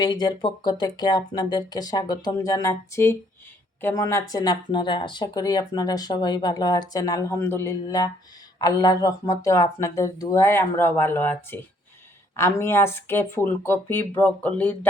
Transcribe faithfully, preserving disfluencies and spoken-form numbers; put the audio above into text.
পেজের পক্ষ থেকে আপনাদেরকে স্বাগতম জানাচ্ছি। কেমন আছেন আপনারা? আশা করি আপনারা সবাই ভালো আছেন। আলহামদুলিল্লাহ, আল্লাহর রহমতেও আপনাদের দুয়ায় আমরাও ভালো আছি। আমি আজকে ফুলকপি, ব্রকলি।